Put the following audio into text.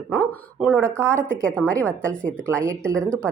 அப்புறம் உங்களோட காரத்துக்கு ஏற்ற மாதிரி வத்தல் சேர்த்துக்கலாம். 8லேருந்து